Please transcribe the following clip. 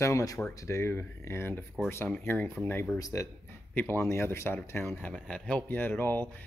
So much work to do, and of course I'm hearing from neighbors that people on the other side of town haven't had help yet at all.